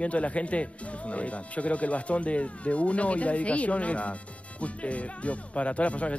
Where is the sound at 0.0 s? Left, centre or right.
Left.